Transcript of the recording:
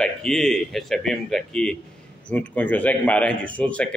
Aqui, recebemos aqui, junto com José Guimarães de Souza,